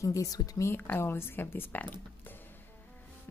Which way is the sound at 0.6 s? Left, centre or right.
Left.